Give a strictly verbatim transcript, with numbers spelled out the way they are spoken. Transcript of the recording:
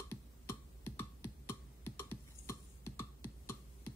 (no speech)